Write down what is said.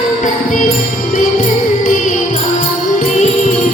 ಕತೆ ಬೆನ್ನಲ್ಲಿ.